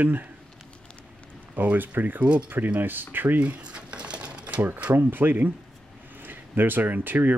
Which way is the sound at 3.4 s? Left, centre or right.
Right.